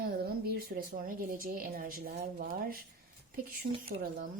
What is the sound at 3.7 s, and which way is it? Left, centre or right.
Speech, right.